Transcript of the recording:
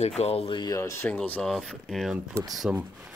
Take all the shingles off and put some